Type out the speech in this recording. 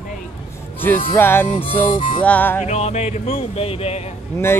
Just riding so fly. You know I made the moon, baby.